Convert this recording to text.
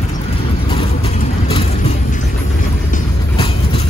(no speech)